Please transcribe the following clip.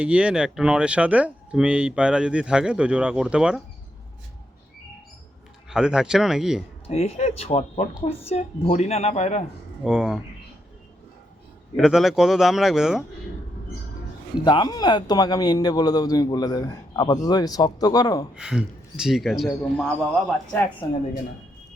গিয়ে একটা নরের সাথে তুমি এই পায়রা যদি থাকে তো জোড়া করতে পারো। হাতে থাকছে না নাকি? এ ছটপট করছে, ধরি না না পায়রা। ও, এটা তাহলে কত দাম রাখবে দাদা? দাম তোমাকে আমি এন্ডে বলে দেবো, তুমি বলে দেবে। আপাতত শক্ত করো। ঠিক আছে। দেখো মা বাবা বাচ্চা একসঙ্গে দেখে না।